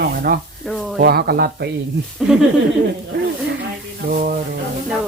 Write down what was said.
น้องเนาะ โดย เพราะว่าเขาก็ลัดไปเอง โดย โด